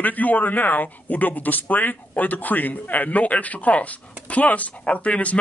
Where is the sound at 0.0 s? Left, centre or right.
Left.